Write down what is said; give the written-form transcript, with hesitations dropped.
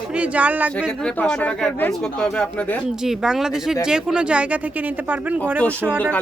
Free. যার লাগবে দ্রুত অর্ডার করবেন। করতে হবে আপনাদের। জি, বাংলাদেশের যে কোনো জায়গা থেকে নিতে পারবেন, ঘরে বসে অর্ডার।